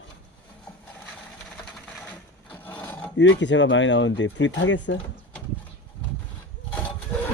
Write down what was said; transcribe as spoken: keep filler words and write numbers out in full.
이렇게 제가 많이 나오는데 불이 타겠어?